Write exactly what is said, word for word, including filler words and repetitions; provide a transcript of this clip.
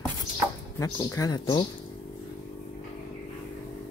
Nắp cũng khá là tốt.